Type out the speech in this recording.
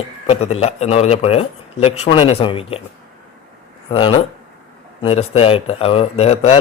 പറ്റത്തില്ല എന്ന് പറഞ്ഞപ്പോൾ ലക്ഷ്മണനെ സമീപിക്കുകയാണ്. അതാണ് നിരസ്തയായിട്ട് അദ്ദേഹത്താൽ.